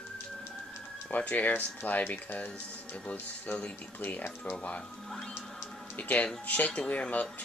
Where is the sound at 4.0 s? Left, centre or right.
Left.